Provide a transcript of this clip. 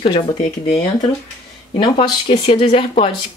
Que eu já botei aqui dentro. E não posso esquecer dos AirPods.